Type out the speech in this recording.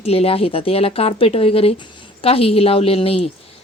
आहेत. आता याला कार्पेट वगैरे काहीही लावलेलं नाही.